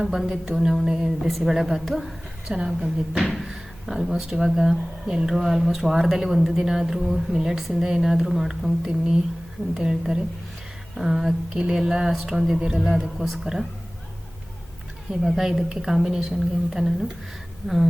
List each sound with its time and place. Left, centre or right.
0.0 s a woman's voice: centre
2.5 s speech: centre
3.2 s a woman's voice: centre
8.9 s speech: centre
11.5 s speech: centre
15.2 s a woman's voice: centre